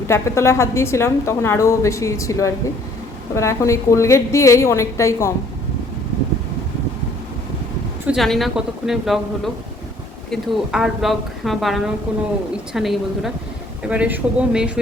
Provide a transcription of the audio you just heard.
ট্যাপের তলায় হাত দিয়েছিলাম তখন আরও বেশি ছিল আর কি। এবার এখন এই কোলগেট দিয়েই অনেকটাই কম। কিছু জানি না কতক্ষণের ব্লগ হলো, কিন্তু আর ব্লগ বানানোর কোনো ইচ্ছা নেই বন্ধুরা। এবারে শোবো, মেয়ে শুয়ে।